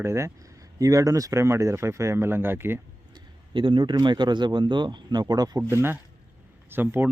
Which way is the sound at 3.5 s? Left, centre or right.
Right.